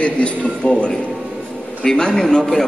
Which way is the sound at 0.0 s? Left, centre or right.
Left.